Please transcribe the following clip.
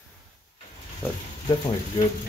But definitely a good